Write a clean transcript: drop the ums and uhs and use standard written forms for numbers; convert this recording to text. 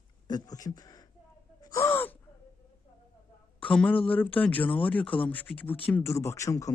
Evet, bakayım. Kameralara bir tane canavar yakalamış. Peki bu kim? Dur bakacağım.